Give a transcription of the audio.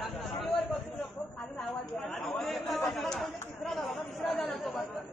शिडीवर बसू नको, खालून आवाज. तिसरा झाला तो.